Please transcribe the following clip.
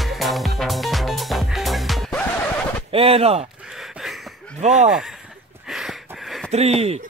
Ena, dva, tri.